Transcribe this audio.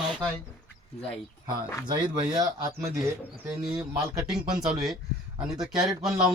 नाव काय? जाईल. हा, जाईद भैया आतमध्ये आहे. त्यांनी माल कटिंग पण चालू आहे आणि इथं कॅरेट पण लावून.